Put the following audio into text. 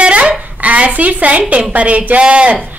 Acids and temperature.